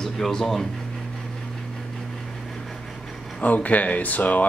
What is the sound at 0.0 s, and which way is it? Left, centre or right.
Speech, centre.